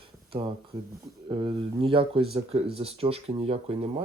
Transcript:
Так, ніякої застёжки ніякої немає.